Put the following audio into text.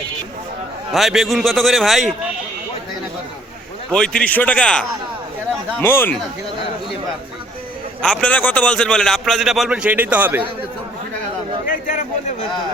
ভাই বেগুন কত করে ভাই? 3500 টাকা মন। আপনারা কত বলছেন বলেন, আপনারা যেটা বলবেন সেটাই তো হবে।